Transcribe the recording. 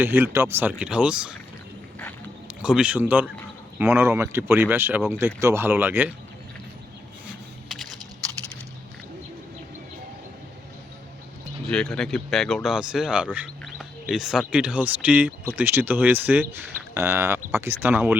Hilltop circuit house খুবই সুন্দর মনোরম একটি পরিবেশ এবং দেখতেও ভালো লাগে। যে এখানে একটি প্যাগোডা আছে। আর এই সার্কিট হাউসটি প্রতিষ্ঠিত হয়েছে পাকিস্তান আমলে।